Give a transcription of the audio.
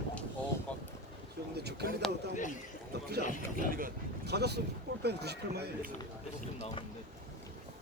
근데 조켈리다고 따면 나쁘지 않다. 다저스 볼펜 98마일. 계속 좀 나오는데.